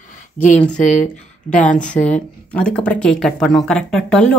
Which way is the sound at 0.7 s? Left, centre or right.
Left.